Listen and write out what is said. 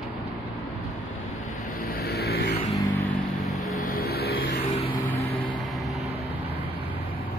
(no speech)